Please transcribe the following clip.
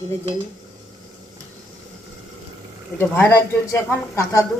দিনের জন্য। এটা ভাইরাল চলছে এখন কাঁচা দুধ।